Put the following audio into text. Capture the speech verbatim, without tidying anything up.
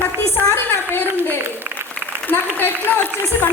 ప్రతిసారి నా పేరు ఉండేది. నాకు టెట్లో వచ్చేసి.